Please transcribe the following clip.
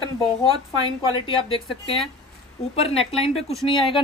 बहुत fine quality आप देख सकते हैं। ऊपर नेकलाइन पे कुछ नहीं आएगा।